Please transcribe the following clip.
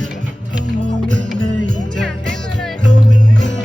ท่องเอาไว้ในใจ เขาเป็นคน